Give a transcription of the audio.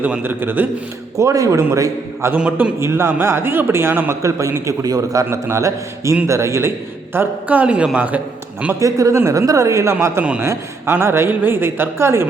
வந்திருக்கிறது. கோடை விடுமுறை அது மட்டும் இல்லாமல் அதிகப்படியான மக்கள் பயணிக்கக்கூடிய ஒரு காரணத்தினால இந்த ரயிலை தற்காலிகமாக, நம்ம கேட்குறது நிரந்தர ரயிலாக மாற்றணும்னு, ஆனால் ரயில்வே இதை தற்காலிகமாக.